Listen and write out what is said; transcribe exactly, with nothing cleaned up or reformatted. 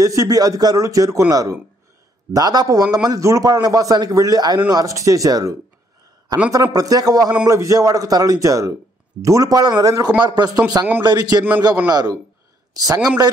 ACB అధికారులు చేరుకున్నారు. దాదాపు వంద మంది ధూళిపాళ్ల నివాసానికి వెళ్లి ఆయనను అరెస్టు చేశారు. అనంతరం ప్రత్యేక వాహనంలో విజయవాడకు తరలించారు. ధూళిపాళ్ల నరేంద్ర కుమార్ ప్రస్తుతం సంగం డైరీ చైర్మన్గా ఉన్నారు. సంగం డైరీ.